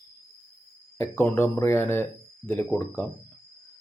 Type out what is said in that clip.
Account number ഞാൻ ഇതിൽ കൊടുക്കാം.